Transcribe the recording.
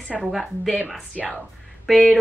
Se arruga demasiado. Pero